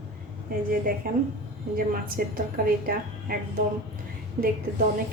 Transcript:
এই যে দেখেন, এই যে মাছের তরকারিটা একদম দেখতে তো অনেক।